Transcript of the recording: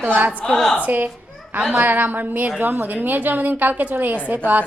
তো আজকে হচ্ছে আমার আর আমার মেয়ের জন্মদিন। মেয়ের জন্মদিন কালকে চলে গেছে, তো।